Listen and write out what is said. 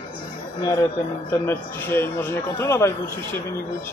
W miarę ten mecz dzisiaj może nie kontrolować, bo oczywiście wynik był